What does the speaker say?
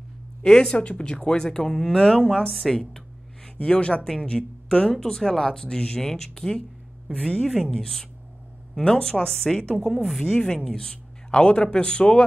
Esse é o tipo de coisa que eu não aceito. E eu já atendi tantos relatos de gente que vivem isso. Não só aceitam, como vivem isso. A outra pessoa